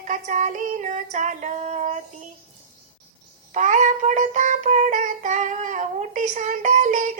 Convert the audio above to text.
का चालीन चालती. पाया पडता पडता उटी सांडले.